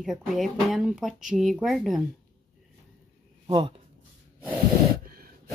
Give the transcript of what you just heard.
Com a colher e ponha num potinho e guardando. Ó.